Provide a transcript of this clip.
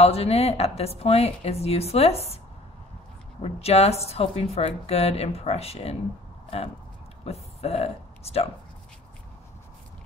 Alginate at this point is useless. We're just hoping for a good impression with the stone.